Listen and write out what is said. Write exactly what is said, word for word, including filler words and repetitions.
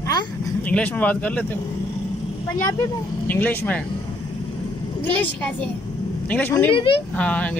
हाँ? इंग्लिश में बात कर लेते हो? पंजाबी में? इंग्लिश में। इंग्लिश कैसे है? इंग्लिश में नहीं? हाँ।